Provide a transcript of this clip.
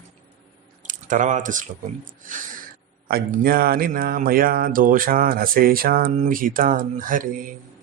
తర్వాతి శ్లోకం. అజ్ఞానినా మయా దోషానశేషాన్ విహితాన్ హరే.